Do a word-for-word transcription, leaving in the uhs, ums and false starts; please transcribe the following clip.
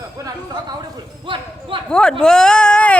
พูดเว้ย